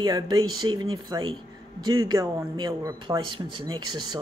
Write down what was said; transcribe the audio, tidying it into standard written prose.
Obese even if they do go on meal replacements and exercise.